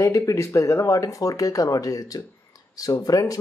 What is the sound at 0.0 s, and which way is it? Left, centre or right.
Speech, left.